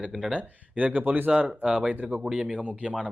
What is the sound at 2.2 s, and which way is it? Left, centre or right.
Speech, centre.